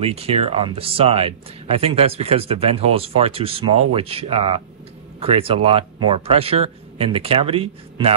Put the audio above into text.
Leak here on the side. I think that's because the vent hole is far too small, which creates a lot more pressure in the cavity. Now,